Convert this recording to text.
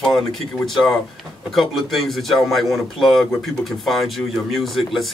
Fun to kick it with y'all. A couple of things that y'all might want to plug where people can find you, your music. Let's